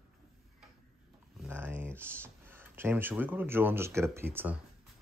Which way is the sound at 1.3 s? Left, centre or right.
Centre.